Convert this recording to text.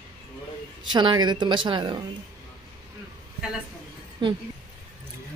ಚೆನ್ನಾಗಿದೆ, ತುಂಬ ಚೆನ್ನಾಗಿದೆ ಮ್ಯಾಮ್ ಇದು. ಕಲರ್ಸ್ ನೋಡಿ.